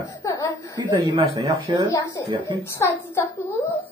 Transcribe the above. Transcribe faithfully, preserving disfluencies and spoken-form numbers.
Bir də yeməzsən, yaxşı? Yaxşı. Yaxşı. Çıxartacaq.